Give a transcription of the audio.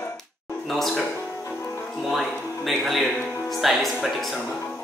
নমস্কাৰ, মই মেঘালয়ৰ ষ্টাইলিছ প্ৰতীক শৰ্মা।